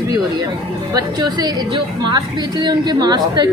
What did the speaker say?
भी हो रही है। बच्चों से जो मास्क बेच रहे हैं उनके मास्क तक।